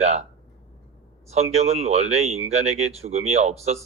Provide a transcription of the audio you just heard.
성경은 원래 인간에게 죽음이 없었습니다.